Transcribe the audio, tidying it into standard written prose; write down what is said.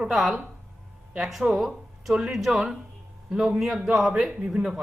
Total 140 জন লোক নিয়োগ দেওয়া হবে বিভিন্ন পদে।